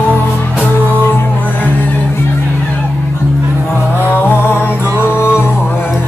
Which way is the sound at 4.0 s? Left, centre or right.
Left.